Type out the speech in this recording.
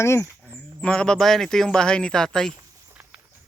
Mga kababayan, ito yung bahay ni tatay.